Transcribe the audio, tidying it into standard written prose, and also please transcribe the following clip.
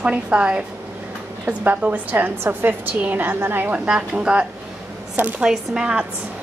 25 because Bubba was 10, so 15. And then I went back and got some placemats.